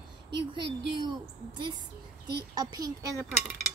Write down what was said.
You could do this, a pink and a purple.